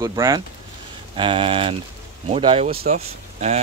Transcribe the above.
Good brand. And more Daiwa stuff.